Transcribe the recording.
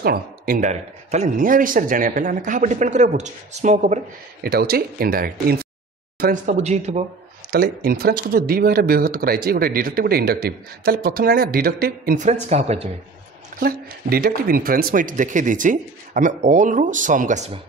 କ'ଣ? ଇନଡାଇରେକ୍ଟ। ତାହେଲେ ନିଆଁ ବିଷୟରେ ଜାଣିବା ପାଇଁ ଆମେ କାହା ଉପରେ ଡିପେଣ୍ଡ କରିବାକୁ ପଡ଼ୁଛି? ସ୍ମୋକ୍ ଉପରେ। ଏଇଟା ହେଉଛି ଇନଡାଇରେକ୍ଟ। ଇନଫରେନ୍ସ ତ ବୁଝିଯାଇଥିବ। ତାହେଲେ ଇନଫରେନ୍ସକୁ ଯେଉଁ ଦୁଇ ଭାଗରେ ବିଭକ୍ତ କରାଯାଇଛି, ଗୋଟେ ଡିଡକ୍ଟିଭ୍, ଗୋଟେ ଇଣ୍ଡକ୍ଟିଭ୍। ତାହେଲେ ପ୍ରଥମେ ଜାଣିବା ଡିଡକ୍ଟିଭ୍ ଇନଫରେନ୍ସ କାହାକୁ କୁହାଯାଏ। ହେଲା, ଡିଡକ୍ଟିଭ୍ ଇନଫରେନ୍ସ ମୁଁ ଏଠି ଦେଖାଇ ଦେଇଛି। ଆମେ ଅଲ୍ରୁ ସମକୁ ଆସିବା।